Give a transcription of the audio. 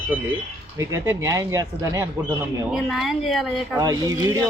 ఉంది. మీకైతే న్యాయం చేస్తుందని అనుకుంటున్నాం మేము. మీరు న్యాయం చేయాలి. ఈ వీడియో.